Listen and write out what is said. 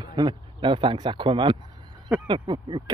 No thanks, Aquaman.